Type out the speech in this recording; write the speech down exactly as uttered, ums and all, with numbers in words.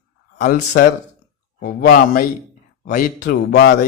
Ulcer, ஒவ்வாமை, வயிற்று உபாதை.